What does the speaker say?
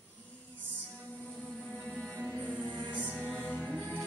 (no speech)